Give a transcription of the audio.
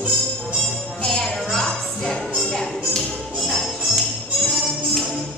And a rock, step, step, touch.